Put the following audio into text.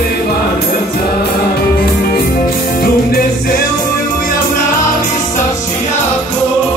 Va înălța. Dumnezeul lui Avram, Isaac și Iacov.